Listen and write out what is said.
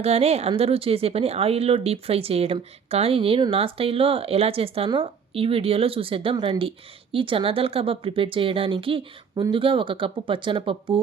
అనగానే అందరూ చేసే పని ఆయిల్లో డీప్ ఫ్రై చేయడం. కానీ నేను నా స్టైల్లో ఎలా చేస్తానో ఈ వీడియోలో చూసేద్దాం రండి. ఈ చనాదాల్ కబాబ్ ప్రిపేర్ చేయడానికి ముందుగా ఒక కప్పు పచ్చనపప్పు,